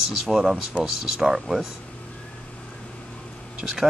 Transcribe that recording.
This is what I'm supposed to start with. Just kind